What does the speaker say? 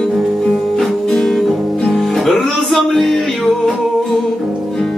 Разомлею.